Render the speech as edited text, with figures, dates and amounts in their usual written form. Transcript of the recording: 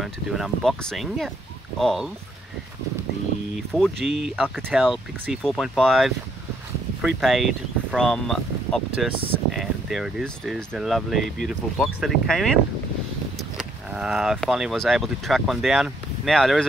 Going to do an unboxing of the 4G Alcatel Pixi 4.5 prepaid from Optus, and there it is. There's the lovely beautiful box that it came in. I finally was able to track one down. Now there is a